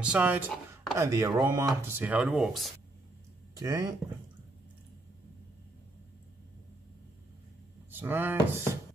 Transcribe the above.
Inside and the aroma to see how it works. Okay, it's nice.